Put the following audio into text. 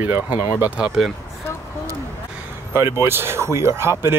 Though, hold on, we're about to hop in. So cool. Alrighty, boys, we are hopping